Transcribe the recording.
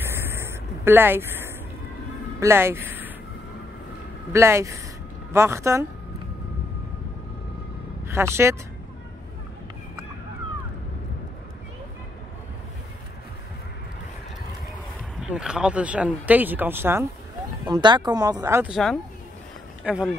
Blijf. Blijf. Blijf wachten. Ga zitten. En ik ga altijd dus aan deze kant staan. Want daar komen altijd auto's aan. En van